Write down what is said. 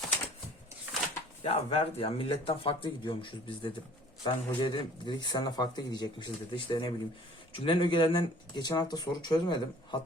Ya verdi ya, milletten farklı gidiyormuşuz biz dedim. Ben hocaya dedim, dedi ki seninle farklı gidecekmişiz dedi. İşte ne bileyim. Cümlenin ögelerinden geçen hafta soru çözmedim.